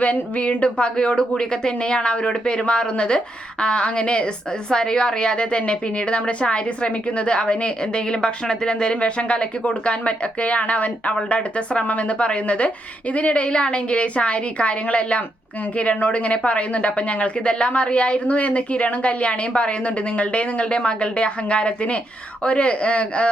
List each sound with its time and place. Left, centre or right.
0.0 s a woman's voice: left